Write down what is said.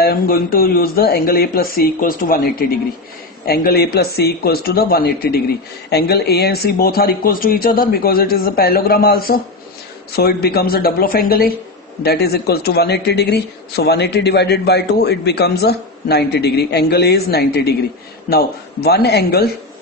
I am going to use the angle A plus C equals to 180 degree. Angle A plus C equals to the 180 degree. Angle A and C both are equals to each other because it is a parallelogram also. So it becomes a double of angle A, that is equals to 180 degree. So 180 divided by 2, it becomes a 90 degree. Angle A is 90 degree. Now one angle